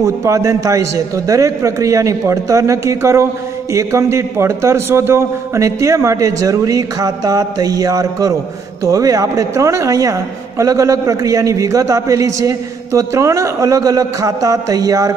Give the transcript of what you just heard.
ઉત્પાદન થાય છે. તો દરેક પ્રક્રિયાની પડતર નક્કી કરો, એકમ દીઠ પડતર શોધો અને તે માટે જરૂરી ખાતા તૈયાર કરો. તો હવે આપણે ત્રણ અહીંયા અલગ અલગ પ્રક્રિયાની વિગત આપેલી છે, તો ત્રણ અલગ અલગ ખાતા તૈયાર.